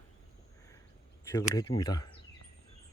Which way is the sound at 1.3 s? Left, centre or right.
Centre.